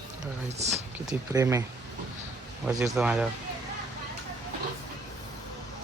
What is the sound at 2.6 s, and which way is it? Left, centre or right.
Speech, centre.